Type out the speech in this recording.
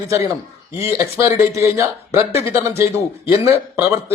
തിരിച്ചറിയണം. ഈ expiry date കഴിഞ്ഞ ബ്രെഡ് വിതരണം ചെയ്തു എന്ന്.